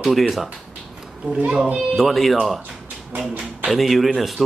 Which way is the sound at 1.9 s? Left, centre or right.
Centre.